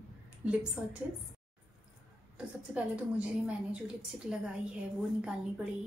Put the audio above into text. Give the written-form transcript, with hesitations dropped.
Lip swatches. तो सबसे पहले तो मुझे मैंने जो लिपस्टिक लगाई है वो निकालनी पड़ेगी।